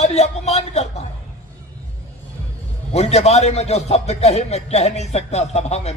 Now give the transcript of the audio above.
अपमान करता है। उनके बारे में जो शब्द कहे मैं कह नहीं सकता सभा में।